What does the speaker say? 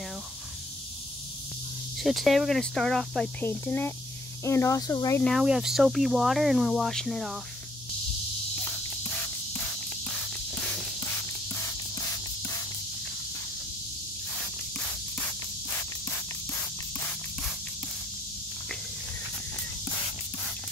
So today we're going to start off by painting it, and also right now we have soapy water and we're washing it off.